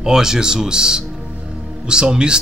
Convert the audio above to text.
Ó Jesus, o salmista